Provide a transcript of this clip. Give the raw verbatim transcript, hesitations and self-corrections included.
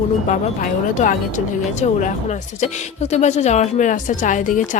বাবা ভাই ওরা তো আগে চলে গেছে, ওরা এখন আসতেছে। দেখতে পাচ্ছ যাওয়ার সময় রাস্তা চারিদিকে।